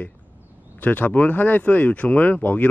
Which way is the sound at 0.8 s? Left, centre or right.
Left.